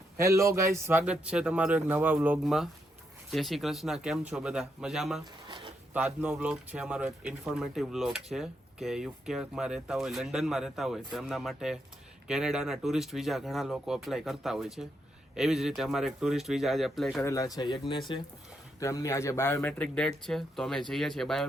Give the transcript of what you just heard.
Hello guys, સ્વાગત છે તમારું એક નવા વ્લોગમાં. જય શ્રી કૃષ્ણ, કેમ છો બધા? મજામાં? તો આજનો વ્લોગ છે અમારો એક ઇન્ફોર્મેટિવ વ્લોગ છે કે યુકેમાં રહેતા હોય, લંડનમાં રહેતા હોય તો એમના માટે કેનેડાના ટુરિસ્ટ વિઝા ઘણા લોકો અપ્લાય કરતા હોય છે. એવી જ રીતે અમારે એક ટુરિસ્ટ વિઝા આજે અપ્લાય કરેલા છે યજ્ઞેશે. તો એમની આજે બાયોમેટ્રિક ડેટ છે, તો અમે જઈએ છીએ. બાયો.